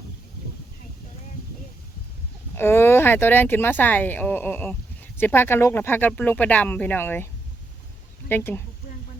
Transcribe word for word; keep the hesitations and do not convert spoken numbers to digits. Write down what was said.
เออให้ตัวแดนขึ้นมาใส่โอ้โอ้โอ้สิพากันลกนะพากันลงไปดำพี่น้องเอ้ย ยังจริง เปลืองปาน